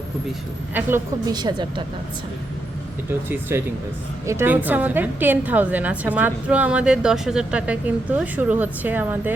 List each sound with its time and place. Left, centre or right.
0.7 s a woman's voice: centre
3.1 s a woman's voice: centre